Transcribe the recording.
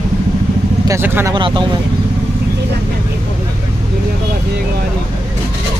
कैसे खाना बनाता हूँ मैं।